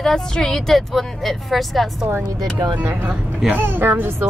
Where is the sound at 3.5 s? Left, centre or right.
Right.